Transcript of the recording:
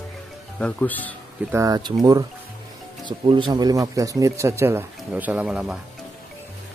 Bagus, kita jemur 10-15 menit saja lah, nggak usah lama-lama.